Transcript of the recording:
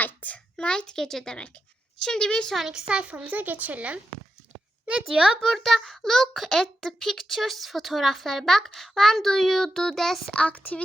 Night. Night gece demek. Şimdi bir sonraki sayfamıza geçelim. Ne diyor? Burada look at the pictures, fotoğraflara bak. When do you do this activity?